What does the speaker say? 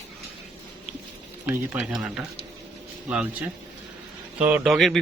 এই যে পায়খানাটা লালচে। তো ডগের।